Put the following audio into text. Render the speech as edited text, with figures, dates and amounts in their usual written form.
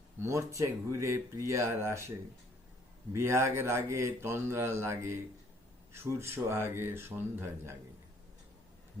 মরছে ঘুরে প্রিয়ার আসে, বিহাগ রাগে তন্দ্রা লাগে, সুর সোহাগে সন্ধ্যা জাগে।